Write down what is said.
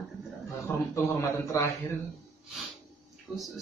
Penghormatan terakhir. Khusus.